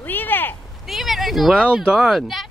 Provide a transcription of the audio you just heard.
Leave it. Leave it. Well done.